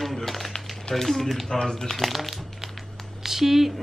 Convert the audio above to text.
Kayısı gibi tarzda şeyler. Çiğ.